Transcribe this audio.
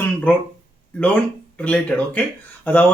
Loan related. Okay, அதாவது.